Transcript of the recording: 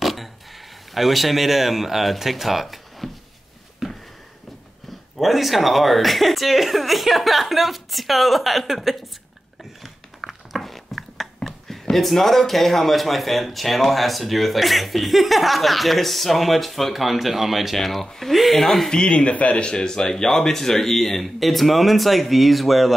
I wish I made a TikTok. Why are these kind of hard? Dude, the amount of toe out of this. It's not okay how much my fan channel has to do with my feet. There's so much foot content on my channel, and I'm feeding the fetishes. You all bitches are eating. It's moments like these where